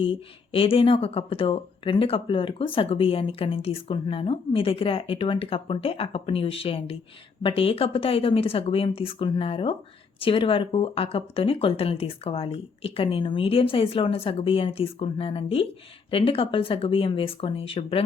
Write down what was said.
ఏదైనా ఒక కప్పుతో 2 కప్పుల వరకు సగ్గుబియ్యాన్ని ఇక్కడ నేను తీసుకుంటున్నాను. మీ దగ్గర ఎటువంటి కప్పు ఉంటే ఆ కప్పుని యూజ్ చేయండి. బట్ ఏ కప్పుతో అయితే మీరు సగ్గుబియ్యం తీసుకుంటున్నారో చివరి వరకు ఆ కప్పుతోనే కొలతలను తీసుకోవాలి. ఇక్కడ నేను మీడియం సైజులో ఉన్న సగ్గుబియ్యాన్ని తీసుకుంటున్నానండి. 2 కప్పుల సగ్గుబియ్యం వేసుకొని శుభ్రంగా